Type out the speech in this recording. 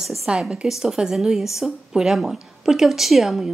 Você saiba que eu estou fazendo isso por amor, porque eu te amo.